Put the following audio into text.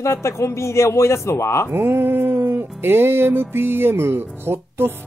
なったコンビニで思い出すのは？ AMPM ホットス。